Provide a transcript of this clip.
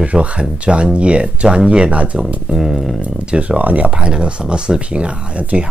就是说很专业，专业那种，就是说你要拍那个什么视频啊，要最好。